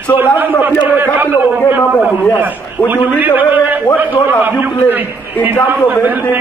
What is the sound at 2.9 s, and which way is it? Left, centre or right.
A man's voice, right.